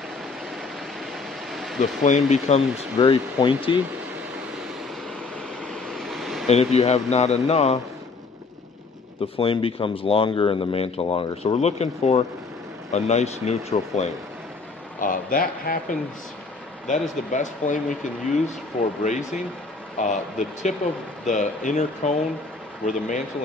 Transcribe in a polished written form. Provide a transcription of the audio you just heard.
The flame becomes very pointy. And if you have not enough, the flame becomes longer and the mantle longer. So we're looking for a nice neutral flame. That is the best flame we can use for brazing. The tip of the inner cone where the mantle